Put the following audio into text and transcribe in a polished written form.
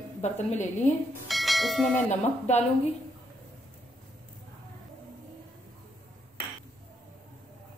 बर्तन में ले लिए, उसमें मैं नमक डालूंगी।